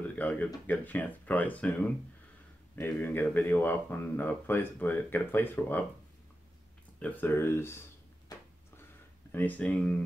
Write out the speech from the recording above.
I'll get a chance to try it soon. Maybe even get a video up on get a playthrough up. If there's anything.